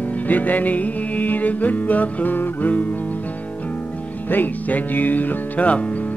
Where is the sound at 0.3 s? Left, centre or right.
Left.